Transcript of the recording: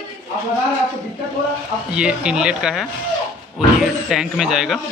ये इनलेट का है और ये टैंक में जाएगा।